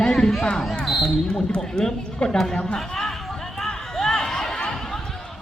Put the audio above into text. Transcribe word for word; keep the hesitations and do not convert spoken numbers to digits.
ได้หรือเปล่านะคะตอนนี้หมู่ที่หกเริ่มกดดันแล้วค่ะ